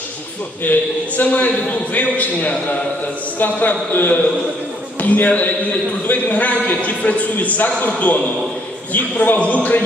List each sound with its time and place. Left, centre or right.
0.6 s a man's voice: left